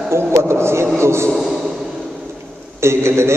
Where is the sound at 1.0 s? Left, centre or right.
Right.